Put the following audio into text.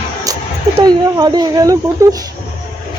কোথায় যে হারিয়ে গেল কোথায়।